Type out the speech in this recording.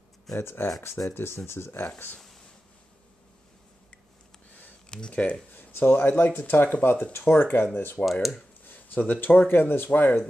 That's x. That distance is x. Okay, so I'd like to talk about the torque on this wire. So the torque on this wire,